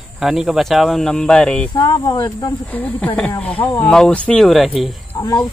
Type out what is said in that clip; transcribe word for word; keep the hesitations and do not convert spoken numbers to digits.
हनी का बचाव में नंबर एक। सब एकदम से कूद पड़े हैं वो। मौसी रही। मौसी।